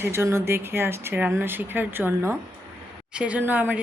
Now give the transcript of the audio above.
সেজন্য দেখে আসছে রান্না শেখার জন্য। সেজন্য আমার।